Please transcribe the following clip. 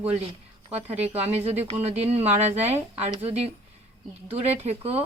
বলি, কথা রেখো, আমি যদি কোনো দিন মারা যাই আর যদি দূরে থেকো।